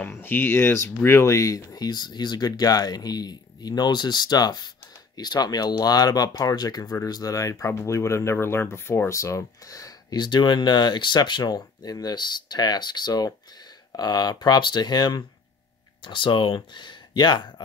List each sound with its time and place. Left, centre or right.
0.0 s speech: left
10.1 s speech: left
16.0 s speech: left